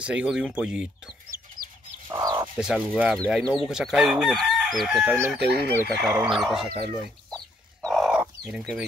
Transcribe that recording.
Ese hijo de un pollito. De saludable. Ahí no hubo que sacar uno, totalmente uno de cacarón, hubo que sacarlo ahí. Miren qué belleza.